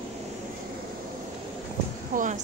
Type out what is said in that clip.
Hold on a